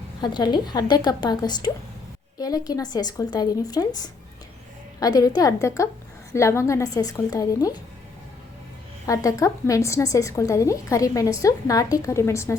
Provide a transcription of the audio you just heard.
ಅದರಲ್ಲಿ ಅರ್ಧ ಕಪ್ ಆಗೋಷ್ಟು ಏಲಕ್ಕಿನ ಸೇರಿಸ್ಕೊಳ್ತಾ ಇದ್ದೀನಿ ಫ್ರೆಂಡ್ಸ್. ಅದೇ ರೀತಿ ಅರ್ಧ ಕಪ್ ಲವಂಗನ ಸೇರಿಸ್ಕೊಳ್ತಾ ಇದ್ದೀನಿ. ಅರ್ಧ ಕಪ್ ಮೆಣಸನ್ನ ಸೇರಿಸ್ಕೊಳ್ತಾ ಇದ್ದೀನಿ. ಕರಿಮೆಣಸು, ನಾಟಿ ಕರಿಮೆಣಸನ್ನ.